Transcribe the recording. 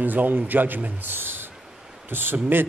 Own judgments, to submit.